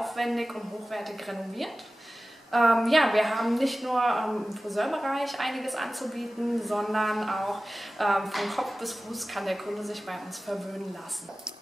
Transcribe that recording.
Aufwendig und hochwertig renoviert. Ja, wir haben nicht nur im Friseurbereich einiges anzubieten, sondern auch von Kopf bis Fuß kann der Kunde sich bei uns verwöhnen lassen.